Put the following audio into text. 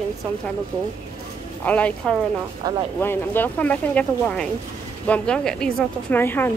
Some time ago. I like Corona. I like wine. I'm gonna come back and get a wine, but I'm gonna get these out of my hand.